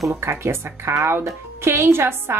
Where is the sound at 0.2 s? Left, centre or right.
Right.